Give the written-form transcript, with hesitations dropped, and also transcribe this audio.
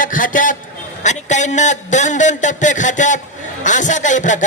खात्यात आणि काहींना दोन दोन टप्पे खात्यात, असा काही प्रकार.